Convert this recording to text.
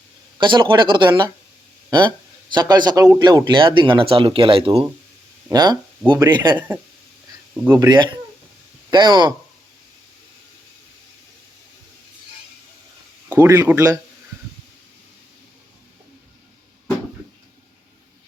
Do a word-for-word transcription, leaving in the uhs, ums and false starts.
कशाला खोड्या करतो यांना? हां, सकाळी सकाळी उठल्या उठल्या धिंगाणा चालू केलाय तू. हां, गुबऱ्या गुबऱ्या काय हो, खोडील कुठलं?